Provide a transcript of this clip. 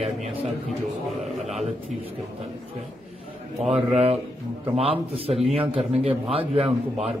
मियाँ साहब की जो अदालत थी उसके मुताबिक जो है, और तमाम तसल्लियाँ करने के बाद जो है उनको बार।